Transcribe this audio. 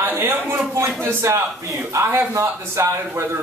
I am going to point this out for you. I have not decided whether